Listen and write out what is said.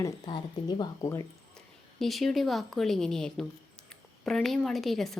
താരത്തിന്റെ വാക്കുകൾ. നിഷയുടെ വാക്കുകൾ ഇങ്ങനെയായിരുന്നു. പ്രണയം വളരെ രസമാണ്.